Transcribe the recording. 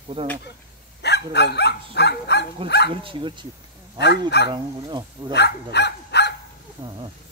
그다음 그래가지고 그렇지, 그렇지, 그렇지. 아이고, 잘하는군요. 으라가, 으라가. 어.